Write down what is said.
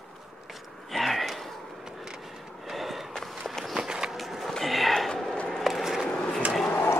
Yeah.